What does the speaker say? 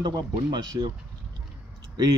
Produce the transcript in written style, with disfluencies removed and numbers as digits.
KwaBoni Mashego.